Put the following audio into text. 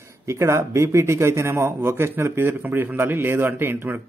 ఇక్కడ బీపీటీకి అయితేనేమో vocational PG complete చేసి ఉండాలి, లేదు అంటే ఇంటర్మీడియట్.